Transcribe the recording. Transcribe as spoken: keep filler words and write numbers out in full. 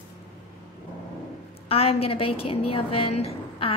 I'm gonna bake it in the oven.